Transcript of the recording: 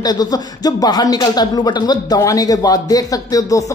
है दोस्तों जो बाहर निकलता है ब्लू बटन को दबाने के बाद। देख सकते हो दोस्तों।